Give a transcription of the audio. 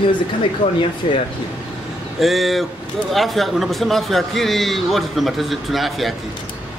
Inawezekana ikawa ni afya ya akili. Afya, unaposema afya ya akili, wote tuna matatizo, tuna afya ya akili.